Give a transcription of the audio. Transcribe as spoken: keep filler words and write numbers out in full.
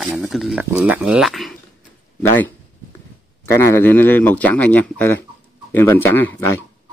Này nó cứ lặng lặng lặng. Đây, cái này là lên, lên màu trắng này nha. Đây đây, lên vần trắng này, đây.